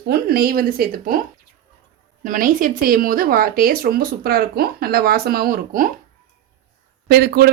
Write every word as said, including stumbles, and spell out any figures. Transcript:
Spoon நெய் வந்து சேர்த்துப்போம். நம்ம நெய் சேர்த்து செய்யும் போது வா டேஸ்ட் ரொம்ப சூப்பராக இருக்கும், நல்லா வாசமாகவும் இருக்கும். இப்போ இது கூட.